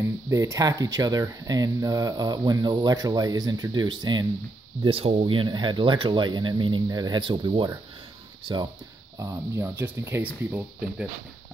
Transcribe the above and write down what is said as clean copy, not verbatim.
They attack each other, and when the electrolyte is introduced, and this whole unit had electrolyte in it, meaning that it had soapy water. So, you know, just in case people think that